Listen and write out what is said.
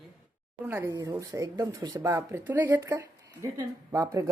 करून आली थोडंसं, एकदम थोडंसं. बापरे, तू नाही घेत का? घेते ना. बापरे.